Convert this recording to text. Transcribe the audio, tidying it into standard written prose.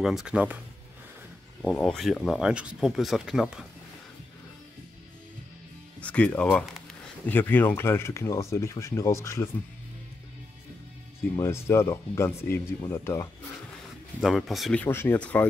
Ganz knapp. Und auch hier an der Einschusspumpe ist das knapp. Es geht aber. Ich habe hier noch ein kleines Stückchen aus der Lichtmaschine rausgeschliffen. Sieht man jetzt da, doch ganz eben sieht man das da. Damit passt die Lichtmaschine jetzt rein.